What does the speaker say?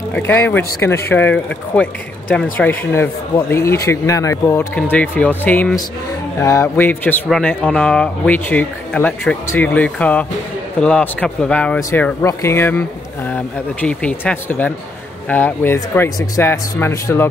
Okay, we're just going to show a quick demonstration of what the eTuke Nano board can do for your teams. We've just run it on our WeTuke electric 2-glue car for the last couple of hours here at Rockingham at the GP test event with great success. Managed to log